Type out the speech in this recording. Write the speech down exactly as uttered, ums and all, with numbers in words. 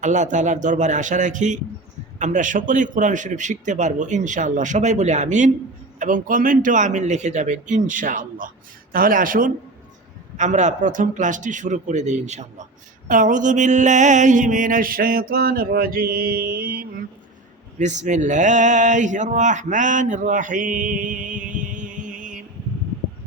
আল্লাহ তাআলার দরবারে আশা রাখি আমরা সকলেই কোরআন শরীফ শিখতে পারবো ইনশাআল্লাহ। সবাই বলে আমিন এবং কমেন্টেও আমিন লিখে যাবেন ইনশাআল্লাহ। তাহলে আসুন আমরা প্রথম ক্লাসটি শুরু করে দিই ইনশাআল্লাহ। আউযু বিল্লাহি মিনাশ শাইতানির রাজিম। বিসমিল্লাহির রহমানির রহিম।